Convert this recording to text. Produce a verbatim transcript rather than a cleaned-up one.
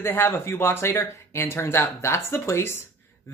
They have a few blocks later, and turns out that's the place.